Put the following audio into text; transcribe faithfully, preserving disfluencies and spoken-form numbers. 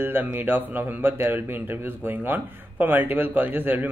The mid of November there will be interviews going on for multiple colleges. There will be.